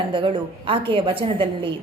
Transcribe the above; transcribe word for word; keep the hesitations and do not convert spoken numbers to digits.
ರಂಗಗಳು ಆಕೆಯ ವಚನದಲ್ಲಿ.